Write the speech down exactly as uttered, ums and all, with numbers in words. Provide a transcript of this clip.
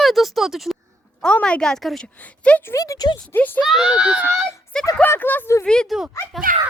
Достаточно. Oh my God, короче, це відео чуть десять минут. Це таке класне відео.